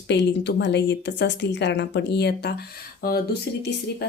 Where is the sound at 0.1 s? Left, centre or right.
Left.